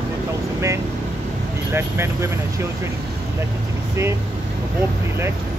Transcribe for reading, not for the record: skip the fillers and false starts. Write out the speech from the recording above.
4,000 men, the elect men, women, and children elected to be saved, the hope of the elect.